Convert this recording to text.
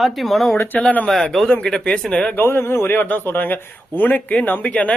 கார்த்தி மனம் உடைச்செல்லாம் நம்ம கௌதம் கிட்ட பேசினாங்க. கௌதம் வந்து ஒரே வார்த்தை தான் சொல்றாங்க, உனக்கு நம்பிக்கையான.